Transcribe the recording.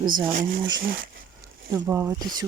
Зелень можна додати цю.